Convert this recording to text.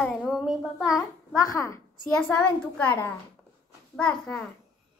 De nuevo mi papá. Baja, si ya saben tu cara. Baja.